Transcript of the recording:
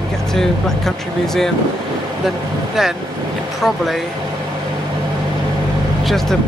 Get to Black Country Museum, then probably just to